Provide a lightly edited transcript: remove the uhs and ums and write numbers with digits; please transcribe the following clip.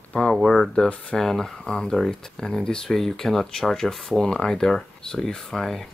power the fan under it, and in this way you cannot charge a phone either. So if I